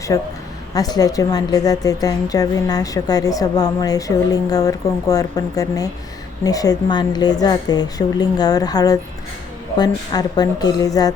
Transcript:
असल्याचे मानले जाते. त्यांच्या विनाशकारी स्वभावामुळे शिवलिंगावर कुंकू अर्पण करणे निषेध मानले जाते. शिवलिंगावर हळद पण अर्पण केली जात.